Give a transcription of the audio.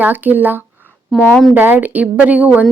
ಯಾಕಿಲ್ಲ? Ma'am dad ಇಬ್ಬರಿಗೂ.